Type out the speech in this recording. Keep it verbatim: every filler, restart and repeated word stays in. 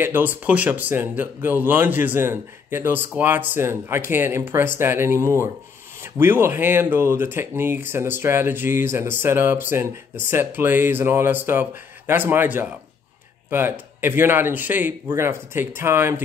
Get those push-ups in, those lunges in, get those squats in. I can't impress that anymore. We will handle the techniques and the strategies and the setups and the set plays and all that stuff. That's my job. But if you're not in shape, we're gonna have to take time to